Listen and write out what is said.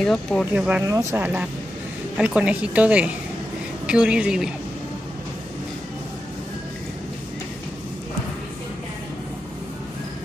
Por llevarnos al conejito de Cutie River.